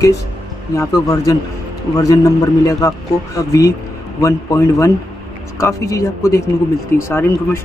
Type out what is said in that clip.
यहाँ पे version number मिलेगा आपको V1.1। काफ़ी चीज़ आपको देखने को मिलती है, सारी इन्फॉर्मेशन।